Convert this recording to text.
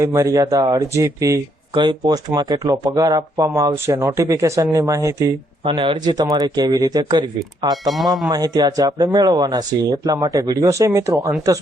મર્યાદા, અરજી ફી, કઈ પોસ્ટમાં કેટલો પગાર આપવામાં આવશે, નોટિફિકેશનની માહિતી અને અરજી તમારે કેવી રીતે કરવી, આ તમામ માહિતી આજે આપણે મેળવવાના છીએ. એટલા માટે વિડીયો છે મિત્રો અંત.